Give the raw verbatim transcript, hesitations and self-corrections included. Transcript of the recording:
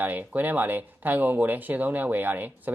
ရတယ်။ကွင်းထဲမှာလည်းထိုင်ခုံကိုလည်းရှေ့ဆုံးတန်းဝယ်ရတယ်။